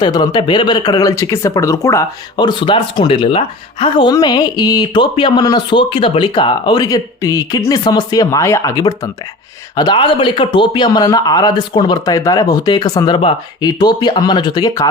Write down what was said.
ಇದ್ರಂತೆ. ಬೇರೆ ಬೇರೆ ಕಡೆಗಳಲ್ಲಿ ಚಿಕಿತ್ಸೆ ಪಡೆದ್ರು ಕೂಡ ಅವರು ಸುಧಾರಿಸ್ಕೊಂಡಿರಲಿಲ್ಲ. ಆಗ ಒಮ್ಮೆ ಈ ಟೋಪಿ ಅಮ್ಮನನ್ನು ಸೋಕಿದ ಬಳಿಕ ಅವರಿಗೆ ಈ ಕಿಡ್ನಿ ಸಮಸ್ಯೆಯ ಮಾಯ ಆಗಿಬಿಡ್ತಂತೆ. ಅದಾದ ಬಳಿಕ ಟೋಪಿ ಅಮ್ಮನನ್ನು ಆರಾಧಿಸ್ಕೊಂಡು ಬರ್ತಾ ಇದ್ದಾರೆ. ಬಹುತೇಕ ಸಂದರ್ಭ ಈ ಟೋಪಿ ಅಮ್ಮನ ಜೊತೆಗೆ ಕಾಲ.